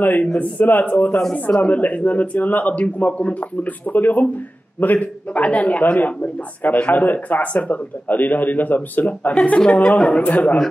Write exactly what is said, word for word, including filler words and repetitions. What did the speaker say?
ናይ ምስላ ፀወታ ምስላ መለእ ሒዝና መፂና። ቀዲምኩም ኣብ comment ክትምልሱ ትኽእሉ ኢኹም። ንኺድ። ብባዕዳን እያ። ዳንኤል መልስ፣ ካብ ሓደ ክሳብ ዓሰርተ ክልተ። ሃሊላ ሃሊላ ምስላ። ምስላ።